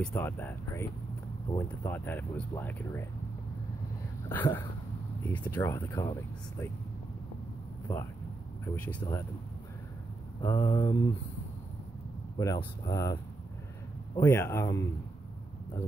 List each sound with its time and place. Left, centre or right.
0.0 s speech: centre
4.3 s speech: centre
7.9 s speech: centre
10.4 s speech: centre
12.4 s speech: centre